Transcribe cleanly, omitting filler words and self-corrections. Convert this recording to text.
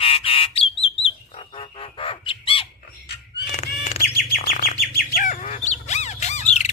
(no speech)